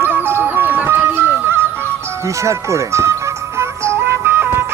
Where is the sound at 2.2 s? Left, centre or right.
Right.